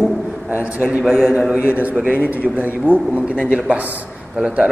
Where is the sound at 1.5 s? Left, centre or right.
Right.